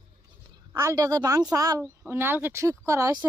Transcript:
আলটা যে ভাঙছাল ওই আলকে ঠিক করা হয়েছে।